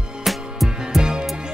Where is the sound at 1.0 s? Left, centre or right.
Centre.